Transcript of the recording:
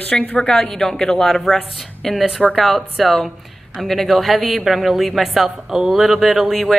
Strength workout, you don't get a lot of rest in this workout, so I'm gonna go heavy, but I'm gonna leave myself a little bit of leeway.